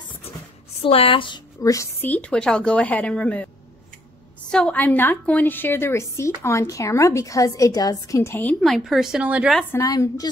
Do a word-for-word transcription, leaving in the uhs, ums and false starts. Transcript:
Slash receipt, which I'll go ahead and remove. So I'm not going to share the receipt on camera because it does contain my personal address and I'm just